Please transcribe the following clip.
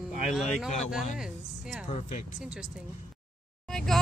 I like that one. Is. Yeah, It's perfect. It's interesting. Oh my God.